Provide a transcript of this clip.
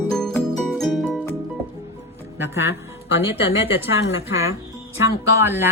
นะคะ ตอนนี้อาจารย์แม่จะชั่งนะคะ ชั่งก้อนละ